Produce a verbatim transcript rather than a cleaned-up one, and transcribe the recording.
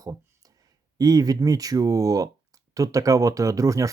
І відмічу, тут така от е, дружня.